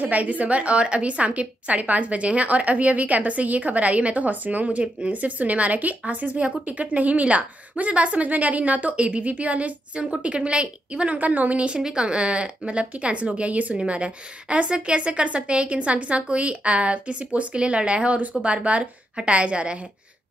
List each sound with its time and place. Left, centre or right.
0.0 s a woman's voice: right
11.1 s a woman's voice: right
11.7 s a woman's voice: right